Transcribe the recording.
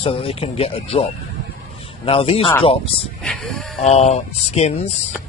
So that they can get a drop. Now these drops are skins.